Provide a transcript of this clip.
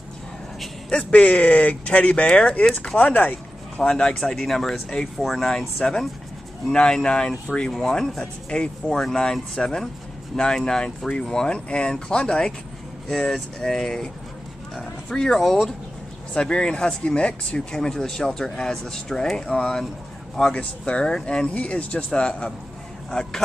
This big teddy bear is Klondike. Klondike's ID number is A497-9931. That's A497-9931. And Klondike is a 3-year-old Siberian Husky mix who came into the shelter as a stray on August 3rd. And he is just a